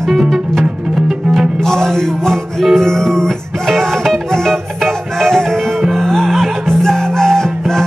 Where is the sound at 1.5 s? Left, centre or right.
Centre.